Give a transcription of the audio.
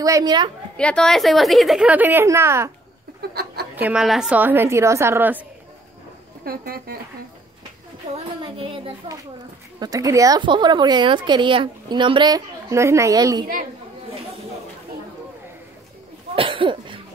Güey, mira, mira todo eso y vos dijiste que no tenías nada. Qué mala sos, mentirosa, Rosy. Qué bueno me quería dar fósforo. No te quería dar fósforo porque yo no quería. Mi nombre no es Nayeli.